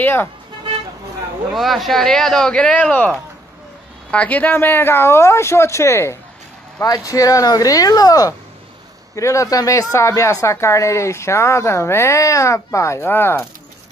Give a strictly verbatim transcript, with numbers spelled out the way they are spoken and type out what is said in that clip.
Ó. Borracharia do Grilo. Aqui também é gaúcho, tchê. Vai tirando o grilo. Grilo também sabe essa carne de chão também, rapaz. Ó.